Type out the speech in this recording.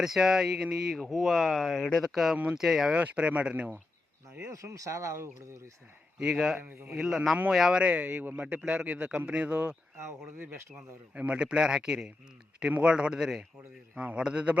ವರ್ಷ ಈಗ ನೀ ಈಗ ಹೂವು ಹಿಡಿಯೋದಕ್ಕೆ ಮುಂಚೆ ಯಾವ್ಯಾವ ಸ್ಪ್ರೇ ಮಾಡಿರಿ ನೀವು? ನಾವೇನು ಸುಮ್ಮ ಸಾದಾ ಅವು ಹೊಡೆದಿವಿ ರೀ ಸರ್. ಈಗ ಇಲ್ಲ, ನಮ್ಮ ಯಾವರೇ ಈಗ ಮಲ್ಟಿಪ್ಲೇಯರ್ ಇದು ಕಂಪ್ನಿದು. ಅವು ಹೊಡೆದಿ ಬೆಸ್ಟ್ ಬಂದವ್ರಿ. ಮಲ್ಟಿಪ್ಲೇಯರ್ ಹಾಕಿರಿ? Steam gold ಹೊಡೆದಿರಿ? ಹೊಡೆದೀವಿ. ಹಾಂ, ಹೊಡೆದಿದ್ದ.